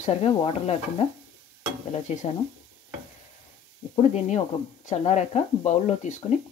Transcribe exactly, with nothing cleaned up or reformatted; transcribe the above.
సరిగా వాటర్ లేకుండా ఎలా చేశాను. ఇప్పుడు దీన్ని ఒక చల్లారాక బౌల్లో తీసుకుని.